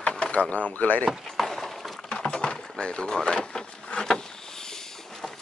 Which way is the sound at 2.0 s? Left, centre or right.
Left.